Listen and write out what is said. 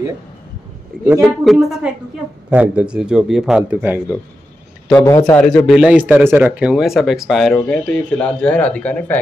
मतलब कुछ फेंक दूं क्या? फेंक दो, जो भी है फालतू फेंक दो। तो अब बहुत सारे जो बिल हैं इस तरह से रखे हुए हैं, सब एक्सपायर हो गए हैं, तो ये फिलहाल जो है राधिका ने फेंक।